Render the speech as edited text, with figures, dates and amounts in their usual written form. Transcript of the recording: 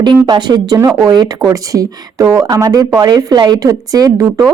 Boarding পাসের জন্য wait করছি। তো আমাদের পরের ফ্লাইট হচ্ছে 2টো।